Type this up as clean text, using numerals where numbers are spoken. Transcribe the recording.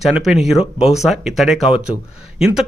చనిపోయిన హీరో బహుశా ఇతడే కావచ్చు. ఇంత.